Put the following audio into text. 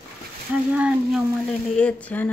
Ayan, yung maliliit. Yan.